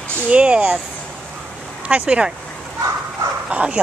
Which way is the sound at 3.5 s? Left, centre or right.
Right.